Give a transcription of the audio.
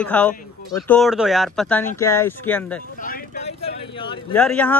दिखाओ, वो तोड़ दो यार, पता नहीं क्या है इसके अंदर यार। यहाँ।